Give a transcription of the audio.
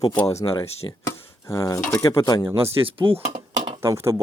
Попалась нарешті. Таке питання. У нас є плуг, там хто.